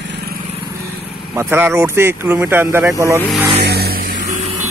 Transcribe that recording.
Mathura road से 1 kilometre अंदर है कॉलोनी।